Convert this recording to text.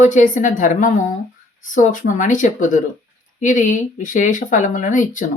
చేసిన ధర్మము సూక్ష్మమని చెప్పుదురు. ఇది విశేష ఫలములను ఇచ్చును.